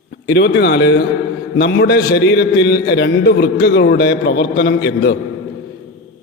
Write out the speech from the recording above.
24. നമ്മുടെ ശരീരത്തിൽ രണ്ട് വൃക്കകളുടെ പ്രവർത്തനം എന്ത്?